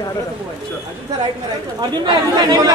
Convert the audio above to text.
Arjun sir right में, right. Arjun भाई, अर्जुन भाई नहीं मिला।